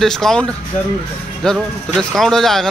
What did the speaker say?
Discount जरूर जरूर, तो डिस्काउंट हो जाएगा।